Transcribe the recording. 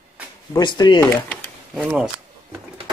Быстрее у нас.